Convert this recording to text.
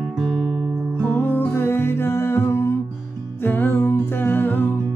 The whole day down, down, down.